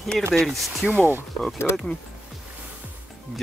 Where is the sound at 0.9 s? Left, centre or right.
Right.